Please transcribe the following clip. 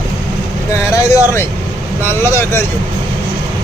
നേരായത് കാരണേ നല്ല തിരക്കായിരിക്കും.